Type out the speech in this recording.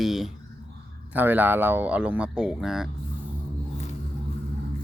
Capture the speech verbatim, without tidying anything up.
ถ้าเวลาเราเอาลงมาปลูกนะฮะ